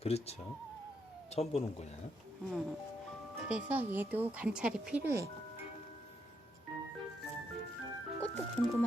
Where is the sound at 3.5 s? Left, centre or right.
Centre.